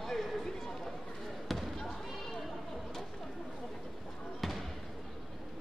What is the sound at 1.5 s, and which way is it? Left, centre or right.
Basketball bounce, centre.